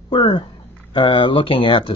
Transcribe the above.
We're looking at the